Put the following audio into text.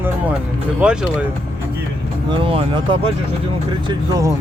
Нормальний. Ти бачила його? Який він? Нормально. А та бачиш, що йому кричить вдогон.